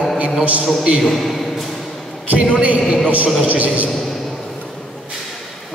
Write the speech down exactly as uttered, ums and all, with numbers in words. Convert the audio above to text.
Il nostro io, che non è il nostro narcisismo.